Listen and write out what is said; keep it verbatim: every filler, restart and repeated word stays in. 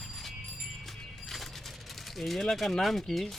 এই এলাকার নাম কি?